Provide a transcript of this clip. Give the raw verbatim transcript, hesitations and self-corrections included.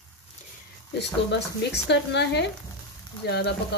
इसको बस मिक्स करना है, ज़्यादा पका।